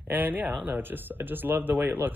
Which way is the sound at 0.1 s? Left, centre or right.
Right.